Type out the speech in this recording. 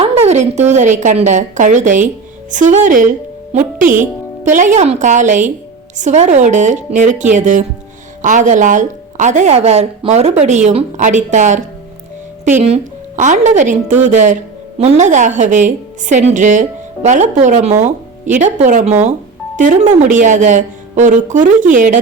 ஆண்டவரின் தூதரை கண்ட கழுதை சுவரில் முட்டி பிலேயாம் காலை சுவரோடு நெருக்கியது. ஆதலால் அதை அவர் மறுபடியும் அடித்தார். பின் ஆண்டவரின் தூதர் முன்னதாகவே சென்று வலப்புறமோ இடப்புறமோ திரும்ப முடியாத ஒரு குறுகிய